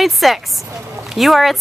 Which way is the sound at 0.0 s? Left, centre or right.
Centre.